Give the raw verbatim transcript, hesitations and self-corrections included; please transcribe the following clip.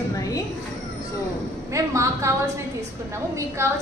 ఉన్నాయి. సో మేము మాకు కావాల్సినవి తీసుకున్నాము, మీకు కావాల్సిన.